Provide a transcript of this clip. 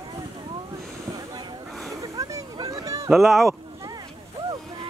Lalao.